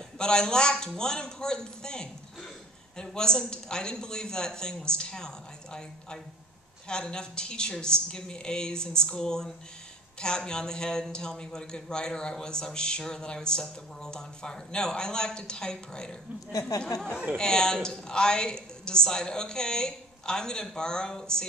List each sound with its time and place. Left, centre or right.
0.2 s a man's voice: centre